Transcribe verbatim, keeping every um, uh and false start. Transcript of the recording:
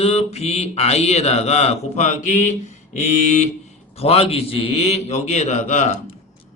비아이에다가 곱하기 이 더하기지. 여기에다가.